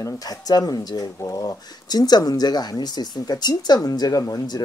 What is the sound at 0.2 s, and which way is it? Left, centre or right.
Speech, left.